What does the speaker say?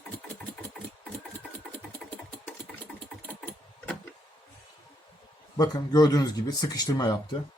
Bakın gördüğünüz gibi sıkıştırma yaptı.